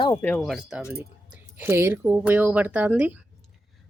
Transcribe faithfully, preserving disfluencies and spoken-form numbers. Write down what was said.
ఉపయోగపడుతుంది, హెయిర్కు ఉపయోగపడుతుంది.